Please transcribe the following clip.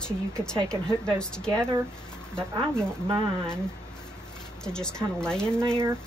So you could take and hook those together, but I want mine to just kind of lay in there.